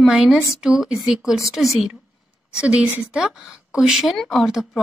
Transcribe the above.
Minus 2 is equals to 0. So this is the question or the problem.